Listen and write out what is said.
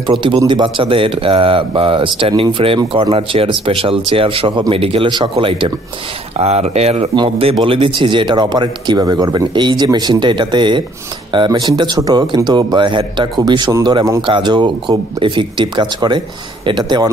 প্রতিবন্ধী বাচ্চাদের standing frame, corner chair, special chair সহ মেডিকেলের সকল আইটেম। আর এর মধ্যে বলে দিচ্ছি যে এটার অপারেট কিভাবে করবেন। এই যে মেশিনটা, এটাতে মেশিনটা ছোট কিন্তু হেডটা খুবই সুন্দর এবং কাজও খুব এফেক্টিভ কাজ করে। এটাতে।